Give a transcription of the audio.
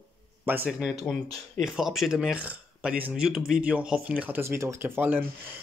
Weiß ich nicht. Und ich verabschiede mich bei diesem YouTube-Video. Hoffentlich hat das Video euch gefallen.